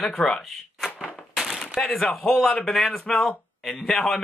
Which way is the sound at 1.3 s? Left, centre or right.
Centre.